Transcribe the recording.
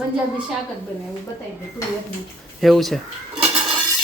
પંજાબી શાક જ બનાવ્યું, બતાવી દે તું એકને. એવું છે.